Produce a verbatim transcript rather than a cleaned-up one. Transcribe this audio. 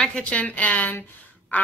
My kitchen and